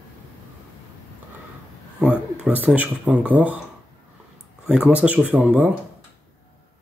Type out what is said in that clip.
Ouais, pour l'instant il chauffe pas encore. Enfin, il commence à chauffer en bas.